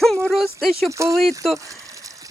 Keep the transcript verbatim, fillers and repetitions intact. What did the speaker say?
Мороз, те, що полито.